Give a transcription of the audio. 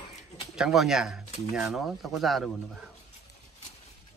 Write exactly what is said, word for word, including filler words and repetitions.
Chẳng vào nhà thì nhà nó tao có ra đâu mà nó vào.